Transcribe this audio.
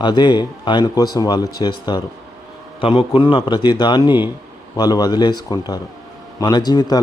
అదే ఆయన కోసం వాళ్ళు చేస్తారు. తమకున్న ప్రతిదాన్ని వాళ్ళు వదిలేసుకుంటారు. మన జీవితాలు.